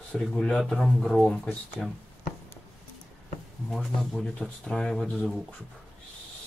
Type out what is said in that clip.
С регулятором громкости. Можно будет отстраивать звук, чтобы